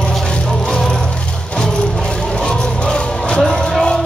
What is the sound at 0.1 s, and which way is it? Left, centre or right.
Music, centre.